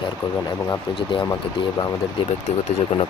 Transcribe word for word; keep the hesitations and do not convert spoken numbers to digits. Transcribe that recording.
Share করবেন। এবং আপনি যদি আমাকে দিয়ে বা আমাদের দিয়ে ব্যক্তিগত যে কোনো।